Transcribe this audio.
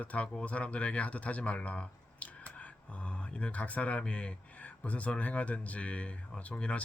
하고 사람들에게 하듯 하지 말라. 이는 각 사람이 무슨 선을 행하든지 종이나.